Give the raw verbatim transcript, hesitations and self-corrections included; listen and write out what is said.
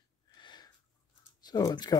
So it's got